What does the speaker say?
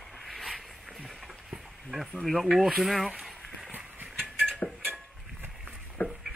Definitely got water now.